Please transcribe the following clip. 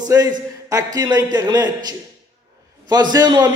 Vocês aqui na internet, fazendo a